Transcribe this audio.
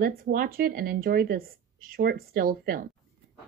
Let's watch it and enjoy this short still film.